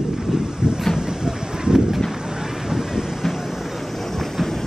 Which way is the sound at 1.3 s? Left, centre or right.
Centre.